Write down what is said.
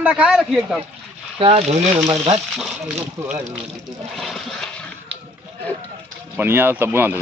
रखाए रखिए एकदम। का धोले हमर बात। पनिया तब ना।